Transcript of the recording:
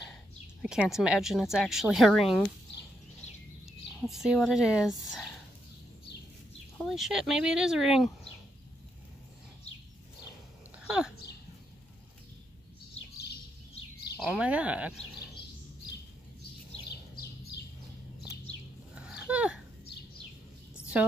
I can't imagine it's actually a ring. Let's see what it is. Holy shit, maybe it is a ring. Huh. Oh my god. Huh. So